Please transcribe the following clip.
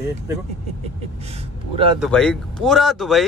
देखो। पूरा दुबई, पूरा दुबई।